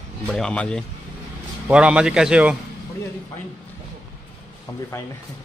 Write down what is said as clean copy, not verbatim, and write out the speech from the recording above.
बड़े मामा जी। और मामा जी कैसे हो? बढ़िया जी, फाइन। हम भी फाइन है।